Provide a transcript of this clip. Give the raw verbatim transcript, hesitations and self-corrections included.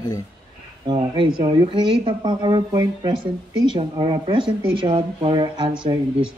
Okay, so you create a PowerPoint presentation or a presentation for answer in this.